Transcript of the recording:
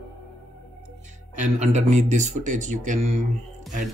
And underneath this footage you can add